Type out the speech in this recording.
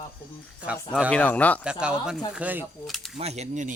ครับ เนาะพี่น้องเนาะ แต่เก่ามันเคยมาเห็นอยู่นี่